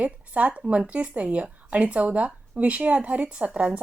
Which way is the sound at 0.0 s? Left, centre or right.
Right.